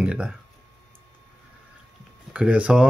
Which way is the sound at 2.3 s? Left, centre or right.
Centre.